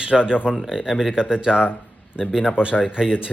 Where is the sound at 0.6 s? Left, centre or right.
Centre.